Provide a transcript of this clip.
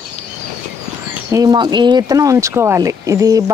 ఈ విత్తనం ఉంచుకోవాలి. ఇది.